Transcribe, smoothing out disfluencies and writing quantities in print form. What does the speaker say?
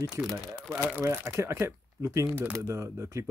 Cute. Like I kept looping the clipper.